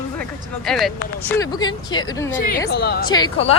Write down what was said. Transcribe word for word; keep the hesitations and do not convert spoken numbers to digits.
Evet. Şimdi bugünkü ürünlerimiz Cherry Cola. Cherry Cola.